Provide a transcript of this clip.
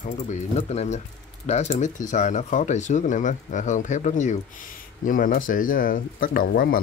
Không có bị nứt anh em nha. Đá ceramic thì xài nó khó trầy xước anh em á, hơn thép rất nhiều, nhưng mà nó sẽ tác động quá mạnh.